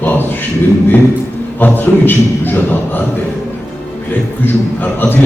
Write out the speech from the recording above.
Bazı şirindi, hatırım için yüce dağlar delindi. Bilek gücüm Ferhat ile.